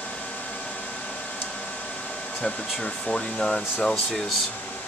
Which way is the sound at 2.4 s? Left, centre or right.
Centre.